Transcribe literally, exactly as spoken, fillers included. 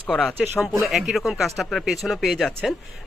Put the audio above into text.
করা আছে, সম্পূর্ণ একই রকম কাজটা আপনারা পেছনে পেয়ে যাচ্ছেন।